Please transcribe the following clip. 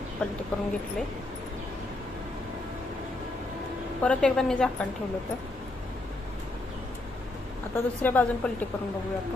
पलटी करून घेतले. परत एकदा मी झाकण ठेवलं होतं. आता दुसऱ्या बाजून पलटी करून बघूया आपण.